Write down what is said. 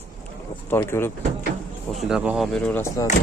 Miqdor ko'rib, o'zinglar baho beraverasizlar.